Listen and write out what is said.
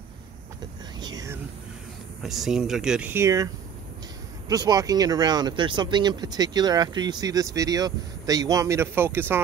Again, my seams are good here. Just walking it around. If there's something in particular after you see this video that you want me to focus on,